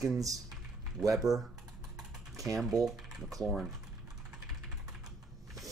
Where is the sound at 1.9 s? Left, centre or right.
Right.